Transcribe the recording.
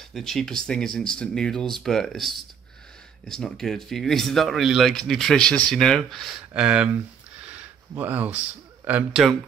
The cheapest thing is instant noodles, but it's not good for you. It's not really like nutritious, you know. What else? Don't